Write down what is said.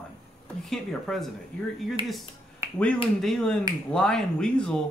You can't be our president. You're this wheeling, dealing, lying weasel.